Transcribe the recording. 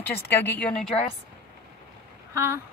Just go get you a new dress? Huh?